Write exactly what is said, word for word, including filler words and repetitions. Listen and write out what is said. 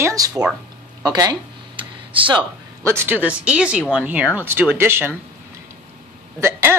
Stands for, okay? So let's do this easy one here. Let's do addition. The